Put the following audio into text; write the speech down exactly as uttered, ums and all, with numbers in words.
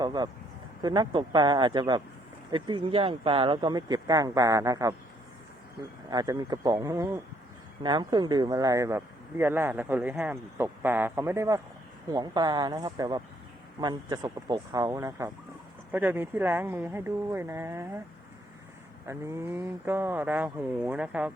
แบบคือนักตกปลาอาจจะแบบไปปิ้งย่างปลาแล้วก็ไม่เก็บก้างปลานะครับ อาจจะมีกระป๋อง น้ำเครื่องดื่มอะไรแบบเรี่ยราดแล้วเขาเลยห้ามตกปลาเขาไม่ได้ว่าหวงปลานะครับ แต่ว่า มันจะสกปรกเขานะครับ ก็จะมีที่ล้างมือให้ด้วยนะ อันนี้ก็ราหูนะครับ